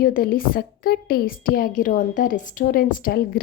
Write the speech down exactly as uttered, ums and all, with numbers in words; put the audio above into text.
ವಿಡಿಯೋದಲ್ಲಿ ಸಖತ್ ಟೇಸ್ಟಿಯಾಗಿರುವಂಥ restaurant style.